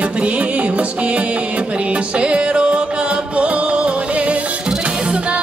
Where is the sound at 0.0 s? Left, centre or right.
Right.